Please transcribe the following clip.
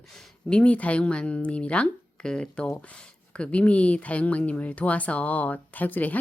미미 다육맘님이랑 또 그 미미 다육맘님을 도와서 다육들의